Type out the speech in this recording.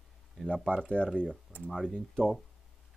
En la parte de arriba con margin top.